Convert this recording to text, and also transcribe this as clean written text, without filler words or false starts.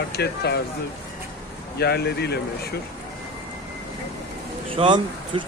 Market tarzı yerleriyle meşhur. Şu an Türk